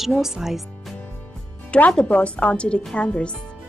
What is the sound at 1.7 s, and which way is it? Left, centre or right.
A woman's voice, left.